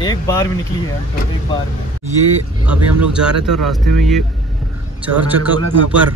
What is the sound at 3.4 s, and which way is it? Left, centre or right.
Speech, right.